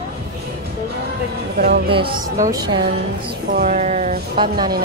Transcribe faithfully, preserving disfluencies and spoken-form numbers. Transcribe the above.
Look at all these lotions for five ninety-nine.